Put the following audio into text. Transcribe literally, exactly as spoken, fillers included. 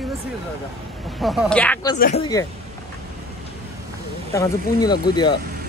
क्या को सा के ता ང ཚོ སྤུན གཉིས ལ སྒུག བསྡད ཡོད།